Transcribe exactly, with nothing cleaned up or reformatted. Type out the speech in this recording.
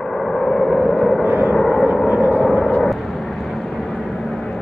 E aí,